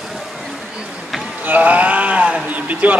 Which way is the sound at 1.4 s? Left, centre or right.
Right.